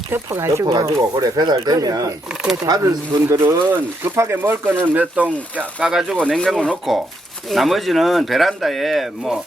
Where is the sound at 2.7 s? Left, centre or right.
Right.